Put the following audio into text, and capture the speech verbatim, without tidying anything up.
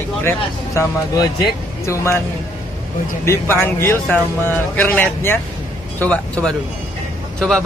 Grab sama Gojek cuman dipanggil sama kernetnya. Coba, coba dulu. Coba.